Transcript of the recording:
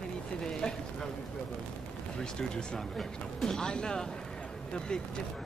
Today. Three Stooges sound effects. No. I know. The Big Dipper.